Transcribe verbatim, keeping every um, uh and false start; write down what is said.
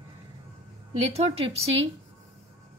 Lithotripsy.